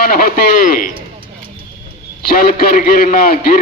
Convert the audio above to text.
होती. चलकर गिरना, गिर.